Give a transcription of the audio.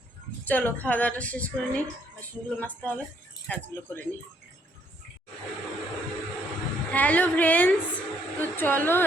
চলো খাওয়া দাওয়াটা শেষ করে নিই, বাসনগুলো মাজতে হবে, কাজগুলো করে নিই। হ্যালো ফ্রেন্ডস, তো চলো।